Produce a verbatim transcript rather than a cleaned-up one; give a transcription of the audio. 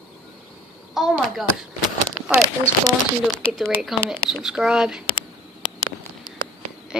Oh my gosh. Alright, thanks for watching. Don't forget to rate, comment, subscribe.